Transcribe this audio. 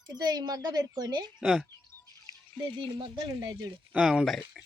ఇదో ఈ మగ్గ పెరుక్కొని, దీని మగ్గలు ఉన్నాయి చూడు. ఉన్నాయి.